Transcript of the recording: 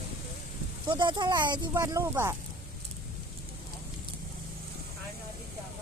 ชุดละเท่าไหร่ที่วาดรูปอ่ะ